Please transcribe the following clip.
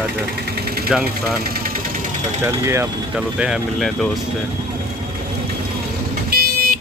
Junction. तो चलिए अब चलते हैं मिलने दोस्त से।